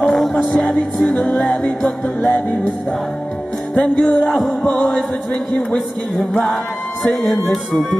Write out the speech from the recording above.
Drove my Chevy to the levee, but the levee was dry. Them good old boys were drinking whiskey and rye, singing this'll be.